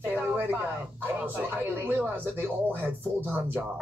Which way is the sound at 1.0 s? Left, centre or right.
Right.